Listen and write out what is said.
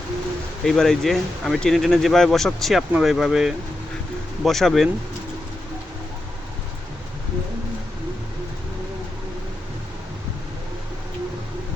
এইবার এই যে আমি টেনে টেনে যেভাবে বসাচ্ছি আপনারা এভাবে বসাবেন।